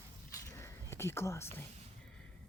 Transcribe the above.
Який класний.